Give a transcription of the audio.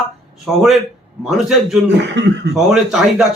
শহরের মানুষের জন্য, শহরের চাহিদা।